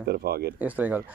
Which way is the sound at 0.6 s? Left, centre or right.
Centre.